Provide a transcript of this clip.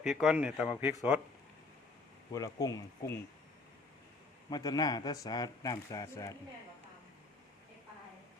พริกก้อนนี่ตำบักพริกสด บัวละกุ้งกุ้ง มาแตหน้าตาสาดน้ำสาดสาด แม่บอกตามไอ้ปลาย